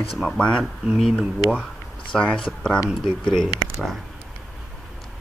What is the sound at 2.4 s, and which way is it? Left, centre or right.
Speech, centre.